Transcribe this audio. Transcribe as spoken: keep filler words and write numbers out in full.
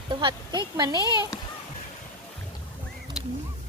To hot cake man eh.